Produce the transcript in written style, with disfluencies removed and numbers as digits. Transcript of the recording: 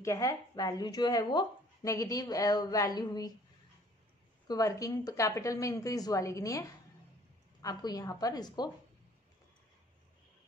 क्या है, वैल्यू जो है वो नेगेटिव वैल्यू हुई, तो वर्किंग कैपिटल में इंक्रीज हुआ, लेकिन ये आपको यहाँ पर इसको।